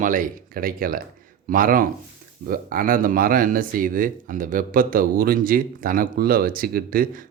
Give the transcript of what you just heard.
மழை கிடைக்கல. மரம், ஆனால் அந்த மரம் என்ன செய்யுது? அந்த வெப்பத்தை உறிஞ்சி தனக்குள்ளே வச்சுக்கிட்டு.